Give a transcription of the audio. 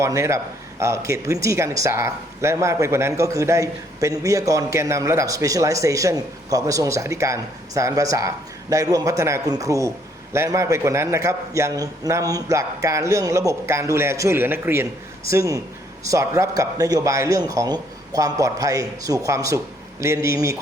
ในระดับเขตพื้นที่การศึกษา และมากไปกว่านั้นก็คือได้เป็นวิทยากรแกนนำระดับ Specialization ของกระทรวงสาธารณสถานภาษา ได้ร่วมพัฒนาคุณครู และมากไปกว่านั้นนะครับยังนำหลักการเรื่องระบบการดูแลช่วยเหลือนักเรียน ซึ่งสอดรับกับนโยบายเรื่องของความปลอดภัยสู่ความสุข เรียนดีมี